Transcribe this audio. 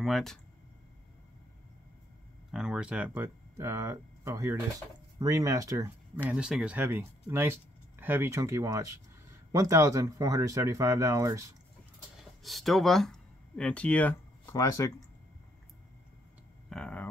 Went. I don't know where it's at, but oh, here it is. Marine Master. Man, this thing is heavy. Nice, heavy, chunky watch. $1,475. Stowa Antia Classic.